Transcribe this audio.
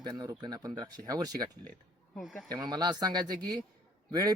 92 रुपयांना आपण द्राक्ष ह्या वर्षी गाठलेले आहेत. हो का? त्यामुळे मला असं सांगायचं की वेळे.